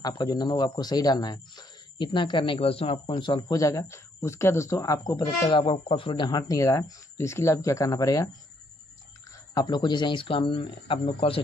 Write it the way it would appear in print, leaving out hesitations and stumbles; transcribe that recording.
आपका जो नंबर वो आपको सही डालना है। इतना करने के बाद दोस्तों आपको सॉल्व हो जाएगा। उसके बाद दोस्तों आपको पता चलेगा आपका कॉल फॉरवर्डिंग हट नहीं रहा है, तो इसके लिए आपको क्या करना पड़ेगा, आप लोग को जैसे इसको हम आप लोग कॉल।